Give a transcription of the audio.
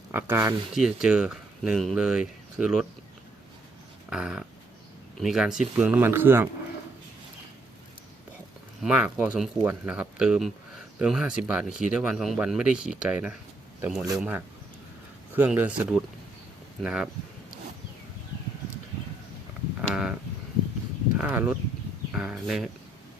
อาการที่จะเจอหนึ่งเลยคือรถ มีการสิ้นเปลืองน้ำมันเครื่อง มากพอสมควรนะครับ เติม 50 บาทขี่ได้วันสองวันไม่ได้ขี่ไกลนะ แต่หมดเร็วมาก เครื่องเดินสะดุด นะครับ ถ้ารถ ใน